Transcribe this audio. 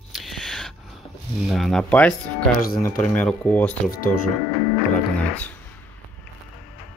Да, напасть в каждый, например, остров тоже прогнать.